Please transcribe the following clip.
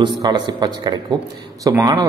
ஸ்காலர்ஷிப்பாச்சும் கிடைக்கும். ஸோ மாணவர்.